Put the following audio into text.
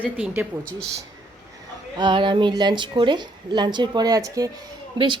3:25, আর আমি লাঞ্চ করে, লাঞ্চের পরে আজকে বেশ।